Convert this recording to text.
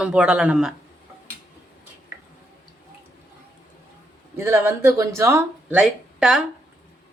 போடலை நம்ம. இதில் வந்து கொஞ்சம் லைட்டாக.